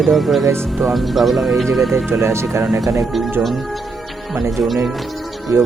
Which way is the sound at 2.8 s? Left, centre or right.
Centre.